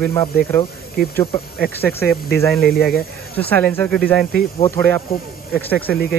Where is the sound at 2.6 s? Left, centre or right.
Left.